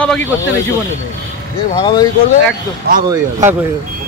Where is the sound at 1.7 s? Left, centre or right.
Centre.